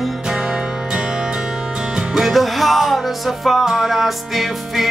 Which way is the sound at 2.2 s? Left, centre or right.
Centre.